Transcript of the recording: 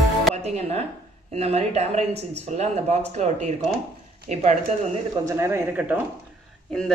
பார்த்தீங்கன்னா இந்த மாதிரி டேமரைன் சீட்ஸ் ஃபுல்லாக அந்த பாக்ஸில் ஒட்டியிருக்கோம். இப்போ அடுத்தது வந்து இது கொஞ்சம் நேரம் இருக்கட்டும். இந்த